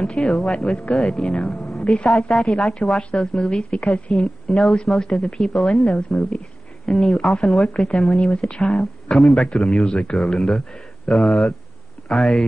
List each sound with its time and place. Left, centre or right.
0.0 s a woman's voice: centre
4.8 s a woman's voice: centre